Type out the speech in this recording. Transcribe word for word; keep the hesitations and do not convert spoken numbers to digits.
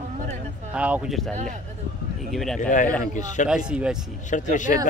Haa, waa ku jirtaa lix iyo gabadhaan. Ilaahay idankiisa. Sharti- Waa sii waa sii. Shartiga.